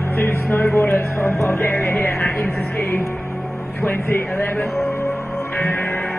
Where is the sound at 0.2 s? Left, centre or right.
Left.